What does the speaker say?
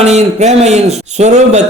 பிரேமையின் ஸ்வரூப.